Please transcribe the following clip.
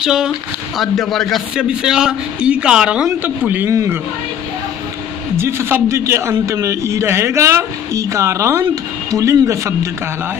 अद्य वर्गस्य विषयः ईकारांत पुल्लिंग। जिस शब्द के अंत में ई रहेगा ईकारांत पुल्लिंग शब्द कहलाए।